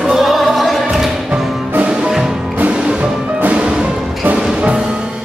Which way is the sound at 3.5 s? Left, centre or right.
Right.